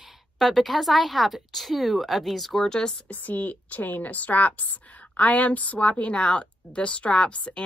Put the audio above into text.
But because I have two of these gorgeous C-chain straps, I am swapping out the straps.